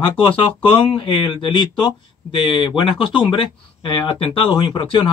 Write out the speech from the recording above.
Acosos con el delito de buenas costumbres, atentados o infracciones.